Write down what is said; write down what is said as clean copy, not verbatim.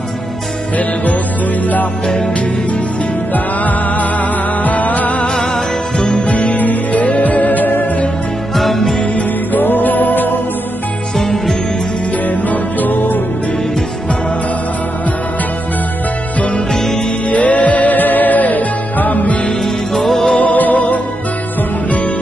El gozo y la felicidad. Sonríe, amigo, sonríe, no llores más. Sonríe, amigo, sonríe.